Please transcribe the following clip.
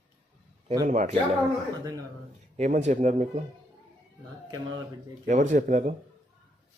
ఏమని మాట్లాడినారు? అర్థం కాదు. ఏమని చెప్పినారు మీకు? నాకు కెమెరాలో ఫిట్ చేయి. ఎవరు చెప్పినారు?